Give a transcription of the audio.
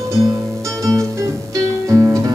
(no speech)